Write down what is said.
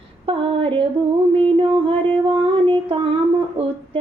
પાર ભૂમિનો હરવાને કામ.